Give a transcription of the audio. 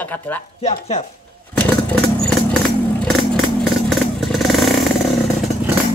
Angkat heula. Siap, siap.